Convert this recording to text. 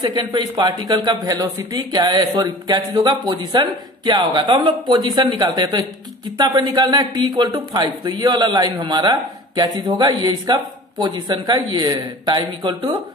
Second पे इस particle का वेलोसिटी क्या है, सॉरी क्या चीज होगा, पोजीशन क्या होगा। तो हम लोग पोजीशन निकालते हैं, तो कितना पे निकालना है, t equal to 5। तो ये वाला लाइन हमारा क्या चीज होगा, ये इसका पोजीशन का ये time equal to.